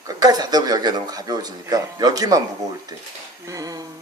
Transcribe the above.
끝까지 닫으면 여기가 너무 가벼워지니까 여기만 무거울 때.